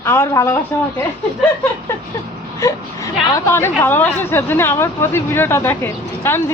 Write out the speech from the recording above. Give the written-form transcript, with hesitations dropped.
আমার ভালোবাসা আমাকে অনেক ভালোবাসে, সেজন্য আমার প্রতি ভিডিওটা দেখে, কারণ।